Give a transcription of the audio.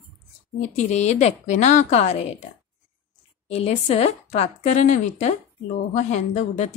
මේ තිරයේ දැක්වෙන ආකාරයට. එලෙස රත් කරන විට ලෝහ හැන්ද උඩ.